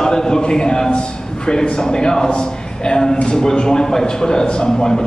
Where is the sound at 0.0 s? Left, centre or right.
Centre.